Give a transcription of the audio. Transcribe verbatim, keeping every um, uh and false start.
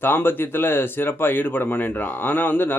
தாம்பத்தியத்தில் சிறப்பாக ஈடுபட மாட்டேன்றான். ஆனால் வந்து.